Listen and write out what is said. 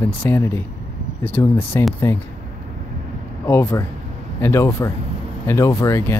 Insanity is doing the same thing over and over and over again.